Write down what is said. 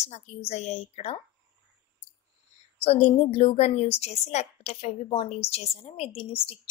నాకు యూజ్ అయ్యాయి ఇక్కడ. సో దీన్ని glue gun use చేసి లేకపోతే ఫెవిబాండ్ యూజ్ చేసాను మీరు దీన్ని స్టిక్.